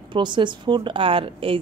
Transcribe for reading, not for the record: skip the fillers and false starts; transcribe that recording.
Process food আর এই।